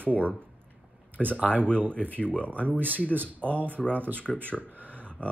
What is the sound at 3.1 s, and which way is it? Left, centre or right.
Speech, right.